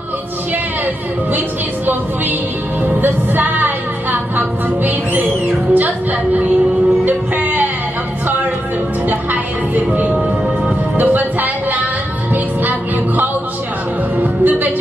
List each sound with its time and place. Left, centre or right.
2.8 s music: right
4.4 s speech: right
9.1 s music: right
11.0 s music: right